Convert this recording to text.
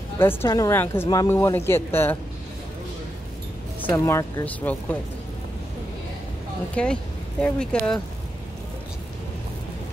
Let's turn around because mommy want to get some markers real quick. Okay, there we go.